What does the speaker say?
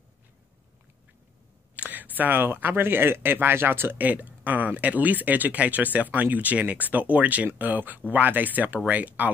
So I really advise y'all to at least educate yourself on eugenics, the origin of why they separate all.